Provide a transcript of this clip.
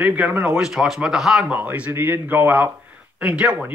Dave Gettleman always talks about the hog mollies, and he didn't go out and get one.